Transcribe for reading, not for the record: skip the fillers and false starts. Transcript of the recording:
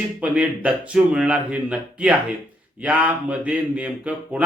निश्चितपणे डच्चू मिळणार हे नक्की आहे. यामध्ये नेमकं कोणा